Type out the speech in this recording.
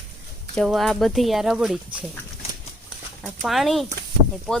જો આ બધી આ રબડી જ છે. આ પાણી એ.